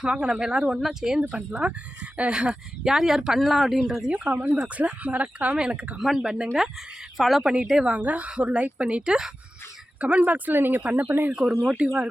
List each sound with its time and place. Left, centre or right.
0.0 s speech: centre
1.3 s speech: centre
4.1 s speech: right
6.0 s a woman's voice: centre
7.4 s speech: centre
10.0 s speech: right
11.3 s speech: centre